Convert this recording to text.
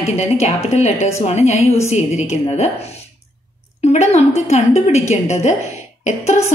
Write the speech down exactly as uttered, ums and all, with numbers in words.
തന്നെ ക്യാപിറ്റൽ ലെറ്റേഴ്സുമാണ് ഞാൻ യൂസ് ചെയ്തിരിക്കുന്നത്. ഇവിടെ നമുക്ക് കണ്ടുപിടിക്കേണ്ടത് എത്ര.